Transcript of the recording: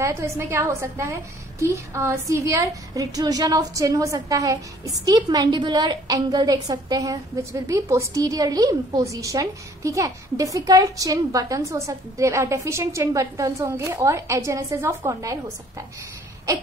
है। तो इसमें क्या हो सकता है कि सीवियर रिट्रूजन ऑफ चिन हो सकता है, steep mandibular angle देख सकते हैं which will be posteriorly position, ठीक है, डिफिकल्ट चिन बटन्स हो सकते, डेफिशिएंट चिन बटन्स होंगे और agenesis of condyle हो सकता है।